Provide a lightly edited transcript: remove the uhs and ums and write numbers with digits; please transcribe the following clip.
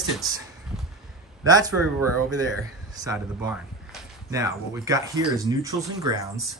That's where we were over there, side of the barn. Now, what we've got here is neutrals and grounds.